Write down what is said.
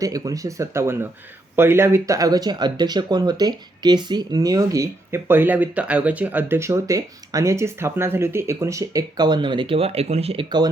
ते 1957. पहिल्या वित्त आयोगाचे अध्यक्ष कोण होते? के. सी. नियोगी हे पहिल्या वित्त आयोगाचे अध्यक्ष होते आणि याची स्थापना झाली होती 1951मध्ये किंवा 1951.